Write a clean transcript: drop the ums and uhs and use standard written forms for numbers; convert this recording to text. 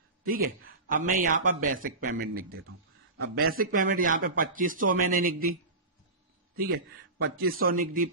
ठीक है, अब मैं यहाँ पर बेसिक पेमेंट लिख देता हूँ। अब बेसिक पेमेंट यहाँ पे 2500 मैंने लिख दी, ठीक है, 2500 लिख दी।